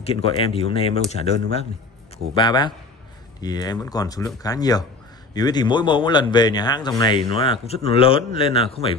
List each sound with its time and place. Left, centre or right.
0.0 s speech: centre